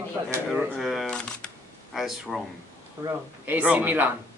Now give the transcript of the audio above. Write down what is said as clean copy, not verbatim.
AS Rome. Rome. AC Roma. Milan.